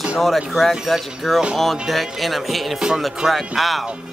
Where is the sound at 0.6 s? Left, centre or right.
Centre.